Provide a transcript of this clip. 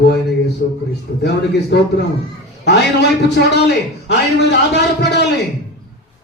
ఆయన యేసు క్రీస్తు. దేవునికి స్తోత్రం. ఆయన వైపు చూడాలి, ఆయన మీద ఆధారపడాలి.